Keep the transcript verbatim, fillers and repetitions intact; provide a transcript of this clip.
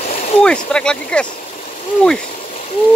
Wih, strike lagi guys. Wih.